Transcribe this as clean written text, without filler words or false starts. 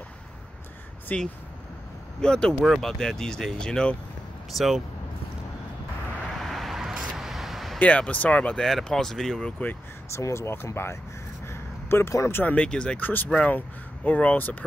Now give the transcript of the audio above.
See, you don't have to worry about that these days, you know? So, yeah, but sorry about that. I had to pause the video real quick. Someone's walking by. But the point I'm trying to make is that Chris Brown overall is a